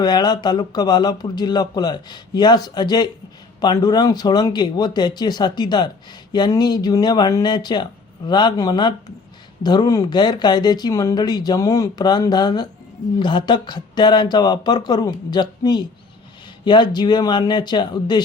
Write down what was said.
व्याळा, तालुका बाळापूर, जिल्हा अकोला यास अजय पांडुरंग सोळंके व त्याचे साथीदार यांनी जुन्या भांडण्याचा राग मनात धरून गैरकायद्याची मंडळी जमवून प्राणघातक हत्यारांचा वापर करून जखमी यास जीवे मारण्याच्या उद्देश.